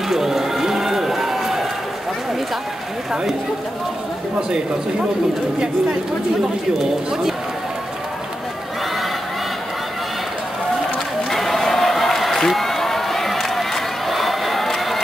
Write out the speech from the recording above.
秒25。熊瀬達弘君、岐阜22秒3。